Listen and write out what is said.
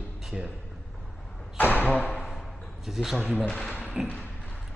Sur le plan des échanges humains.